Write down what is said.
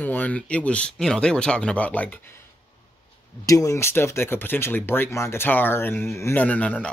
One, it was, you know, they were talking about like doing stuff that could potentially break my guitar, and no.